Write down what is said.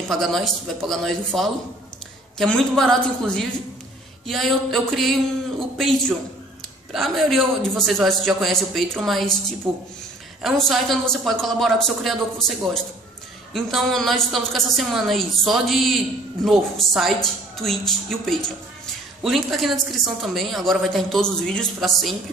Paga nós, vai pagar nós, eu falo. Que é muito barato, inclusive. E aí eu criei o Patreon. A maioria de vocês eu acho que já conhece o Patreon, mas tipo, é um site onde você pode colaborar com o seu criador que você gosta. Então nós estamos com essa semana aí, só de novo, site, Twitch e o Patreon. O link tá aqui na descrição também, agora vai estar em todos os vídeos para sempre.